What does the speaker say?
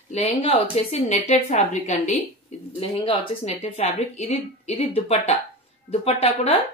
లెహెంగా వచ్చేసి netted fabric అండి. లెహెంగా వచ్చేసి నెట్టెడ్ ఫ్యాబ్రిక్. ఇది దుపట్టా కూడా.